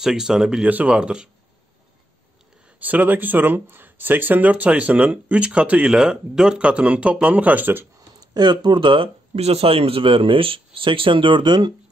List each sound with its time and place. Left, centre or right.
0.0 s speech: centre
2.8 s speech: right
8.2 s speech: right
10.0 s speech: right